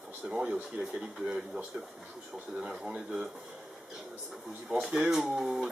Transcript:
Forcément, il y a aussi la qualif de la Leaders Cup qui joue sur ces dernières journées de. Vous y pensiez ou?